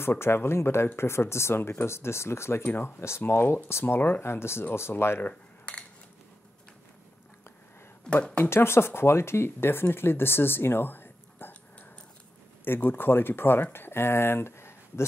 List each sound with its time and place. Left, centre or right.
0.0 s speech: left
2.6 s speech: left
3.0 s speech: left
5.2 s a sound: centre
8.5 s speech: left
12.6 s speech: left